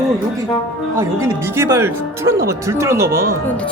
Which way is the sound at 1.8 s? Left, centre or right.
Right.